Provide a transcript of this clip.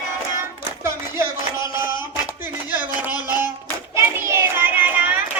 உத்தமியே வரலாம், பத்தினியே வரலாம். உத்தமியே வரலாம்.